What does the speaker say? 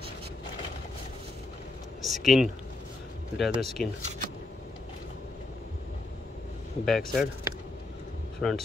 Skin, leather skin, back side, front.